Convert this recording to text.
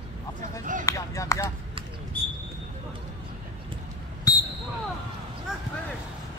앞에서 해줄게. 미안, 미안, 미안.